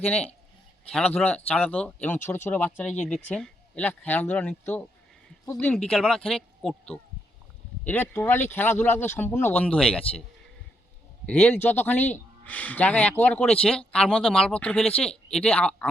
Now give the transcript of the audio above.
এখানে খেলাধুলা চালাতো এবং ছোটো ছোটো বাচ্চারা যে দেখছেন, এরা খেলাধুলা নৃত্য প্রতিদিন বিকালবেলা খেলে করতো। এটা টোটালি খেলাধুলা তো সম্পূর্ণ বন্ধ হয়ে গেছে। রেল যতখানি জায়গা অ্যাকোয়ার করেছে তার মধ্যে মালপত্র ফেলেছে। এটা।